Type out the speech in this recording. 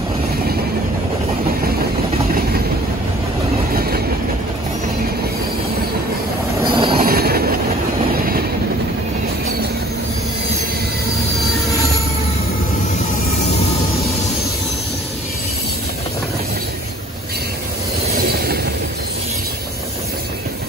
(no speech)